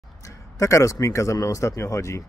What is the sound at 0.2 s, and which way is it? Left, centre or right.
A man's voice, left.